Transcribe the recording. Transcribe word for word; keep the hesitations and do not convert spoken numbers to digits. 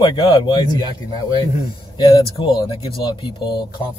my God, why is he acting that way? Yeah, that's cool, and that gives a lot of people confidence.